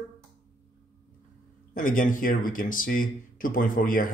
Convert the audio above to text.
And again, here we can see 2.4 GHz.